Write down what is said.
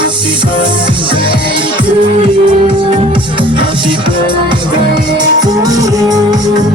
Happy birthday to you. Happy birthday to you.